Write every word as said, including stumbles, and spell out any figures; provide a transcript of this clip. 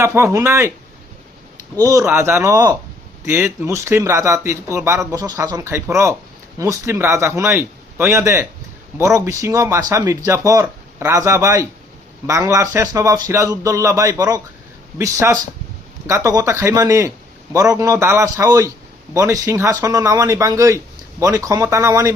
Hunai o রাজা ন তে মুসলিম রাজা ত্রিপুরা ভারতবর্ষ শাসন খাইফর মুসলিম রাজা হুনাই তয়া দে বরক বিসিং মাসা মির্জাফর রাজা বাই বাংলার শেষ নবাব সিরাজউদ্দৌলা বাই বরক বিশ্বাস ঘাতকতা খাইমানি বরক ন দালা সাউই বনি সিংহাসন নাওয়ানি বাঙ্গৈ বনি ক্ষমতা নাওয়ানি।